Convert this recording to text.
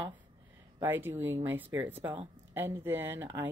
By doing my spirit spell, and then I